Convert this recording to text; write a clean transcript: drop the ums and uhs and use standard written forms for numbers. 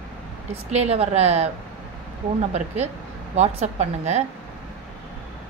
டிஸ்பிளேல வர்ற ஃபோன் நம்பருக்கு வாட்ஸ்அப் பண்ணுங்கள்.